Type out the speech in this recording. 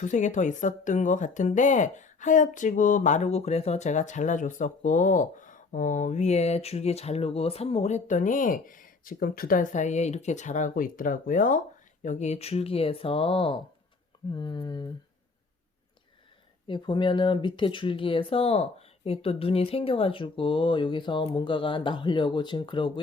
두세 개 더 있었던 것 같은데 하엽지고 마르고 그래서 제가 잘라줬었고 위에 줄기 자르고 삽목을 했더니 지금 두 달 사이에 이렇게 자라고 있더라고요. 여기 줄기에서 보면은 밑에 줄기에서 또 눈이 생겨가지고 여기서 뭔가가 나오려고 지금 그러고요.